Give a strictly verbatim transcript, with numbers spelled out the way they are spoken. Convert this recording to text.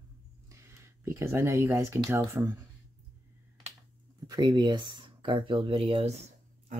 Because I know you guys can tell from the previous Garfield videos, I